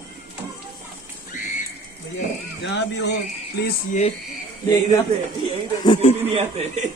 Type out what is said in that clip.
भैया जहाँ भी हो प्लीज ये देखना। यही रहते, भी नहीं आते।